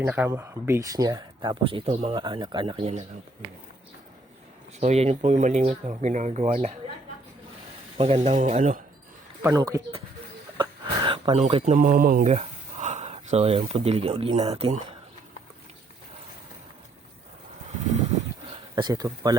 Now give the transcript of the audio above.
Pinaka-base niya. Tapos ito mga anak-anak niya na lang po yan. So yan po yung malimit, oh, ginagawa na. Magandang ano, panungkit. Panungkit ng mga mangga. So ayan po, diligan uli natin. Kasi ito pala.